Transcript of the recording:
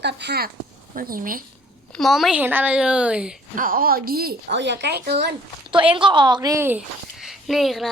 กับผักมันเห็นไหม มองไม่เห็นอะไรเลย เอาออกดีเอาอย่าใกล้เกิน ตัวเองก็ออกดิ นี่ครับ